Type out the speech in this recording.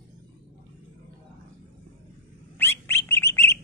(no speech)